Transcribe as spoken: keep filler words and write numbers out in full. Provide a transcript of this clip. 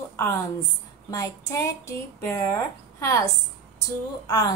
arms. My teddy bear has two arms.